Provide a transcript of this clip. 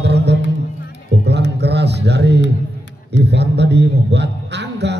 Penonton, pukulan keras dari Ivan tadi membuat angka.